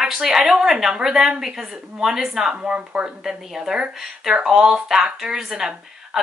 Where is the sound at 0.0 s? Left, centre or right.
Centre.